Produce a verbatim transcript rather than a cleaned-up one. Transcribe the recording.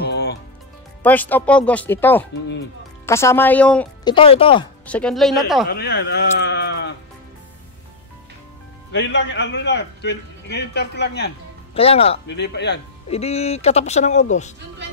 Oo. First of August ito. Mm-hmm. Kasama yung ito, ito. Second lane na to. Ano yan? Ah... Ngayon lang, ano lang, twenty, ngayon thirty lang yan. Kaya nga. Nilipat yan. Hindi katapusan ng August.